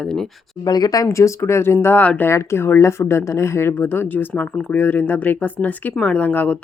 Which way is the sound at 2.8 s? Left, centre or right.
Left.